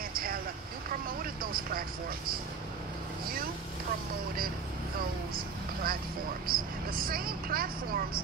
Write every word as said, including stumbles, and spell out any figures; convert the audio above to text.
Tell you promoted those platforms. You promoted those platforms. The same platforms.